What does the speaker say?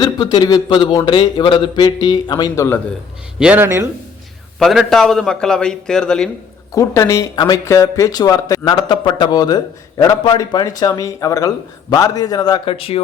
எதிர்ப்பு தெரிவிப்பது போன்றே இவரது பேட்டி அமைந்துள்ளது. ஏனெனில் 18வது மக்களவை தேர்தலின் கூட்டணி அமைக்க பேச்சுவார்த்தை நடத்தப்பட்ட போது எடப்பாடி பழனிசாமி அவர்கள் பாரதிய ஜனதா கட்சியோடு.